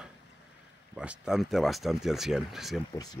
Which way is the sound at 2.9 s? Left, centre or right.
Centre.